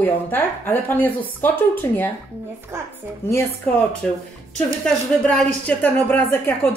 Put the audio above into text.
Tak? Ale Pan Jezus skoczył czy nie? Nie skoczył. Nie skoczył. Czy wy też wybraliście ten obrazek jako